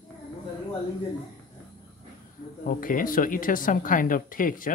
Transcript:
Okay, so it has some kind of texture.